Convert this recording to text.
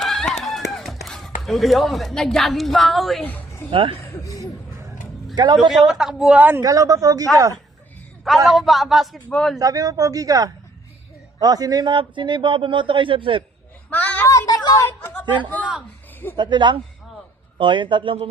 Lugi ako. Nag-jogging pa ako eh. Ha? Kala ba Lugi ako takbuhan. Kala ba pogi ka? Kala ko ba basketball. Sabi mo pogi ka. Oh, sino yung mga bumoto kay Sep Sep? Mga tatlo. Sino? Tatlo lang? Oh, yung tatlong.